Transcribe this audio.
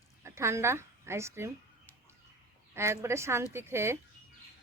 ঠান্ডা আইসক্রিম একবারে শান্তি খেয়ে।